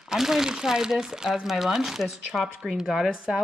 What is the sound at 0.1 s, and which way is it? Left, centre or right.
Speech, centre.